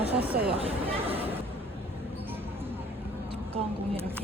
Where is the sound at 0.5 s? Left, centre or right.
Centre.